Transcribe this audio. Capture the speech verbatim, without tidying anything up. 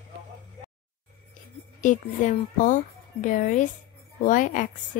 Example, there is y-axis.